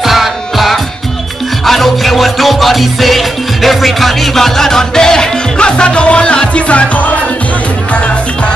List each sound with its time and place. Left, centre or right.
0.0 s music: centre; by 7.1 s left